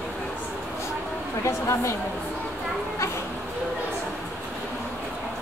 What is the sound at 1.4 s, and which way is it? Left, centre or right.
Speech, left.